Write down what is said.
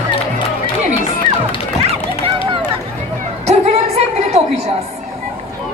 İyi miyiz? Türkülerimizi hep birlikte okuyacağız.